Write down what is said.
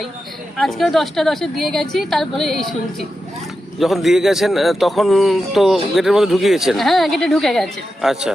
আজকেও 10টা 10-এ দিয়ে গেছি, তারপরে এই শুনছি। যখন দিয়ে গেছেন তখন তো গেটের মধ্যে ঢুকিয়েছেন? হ্যাঁ, গেটে ঢুকে গেছে। আচ্ছা।